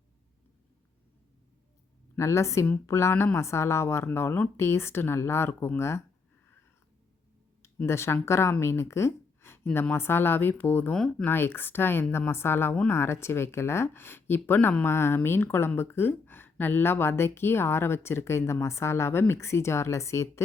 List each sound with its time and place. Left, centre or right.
2.1 s a woman's voice: left
7.9 s speech: left